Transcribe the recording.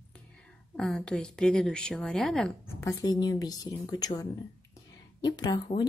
То есть предыдущего ряда в последнюю бисеринку черную. И проходим.